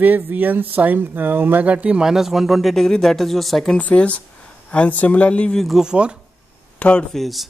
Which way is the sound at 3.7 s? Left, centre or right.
Left.